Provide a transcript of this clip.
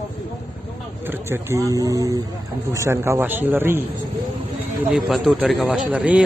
Terjadi hembusan Kawah Sileri. Ini batu dari Kawah Sileri.